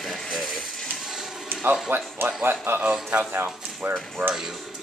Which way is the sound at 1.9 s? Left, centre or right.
Right.